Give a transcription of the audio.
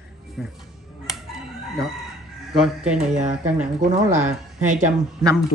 Đó. Rồi cây này cân nặng của nó là 250.